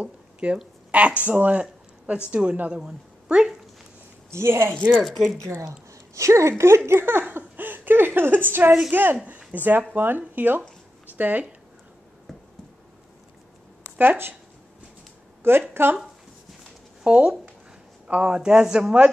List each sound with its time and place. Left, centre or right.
0.0 s a woman's voice: right
2.8 s a sound: centre
4.3 s speech: right
5.0 s speech: centre
5.4 s speech: right
6.9 s speech: right
12.3 s a sound: centre
13.9 s speech: right
15.7 s speech: right
17.0 s a woman's voice: centre